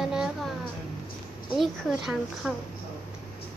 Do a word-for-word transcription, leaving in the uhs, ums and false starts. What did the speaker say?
นะคะ อันนี้คือทางเข้า